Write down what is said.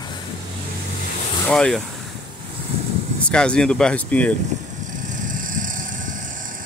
Olha, as casinhas do bairro Espinheiro.